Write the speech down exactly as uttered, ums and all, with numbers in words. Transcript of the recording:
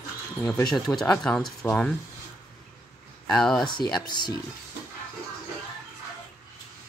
The official Twitter account from L C F C.